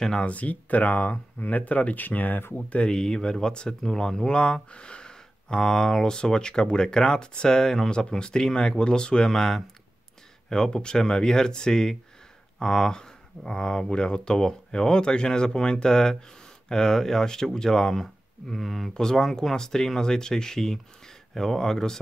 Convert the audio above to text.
Na zítra, netradičně v úterý ve 20:00 a losovačka bude krátce, jenom zapnu streamek, odlosujeme, jo, popřejeme výherci a bude hotovo. Jo, takže nezapomeňte, já ještě udělám pozvánku na stream na zítřejší, jo, a kdo se